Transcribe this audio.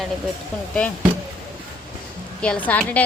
పెట్టుకుంటే ఇలా సాటర్డే.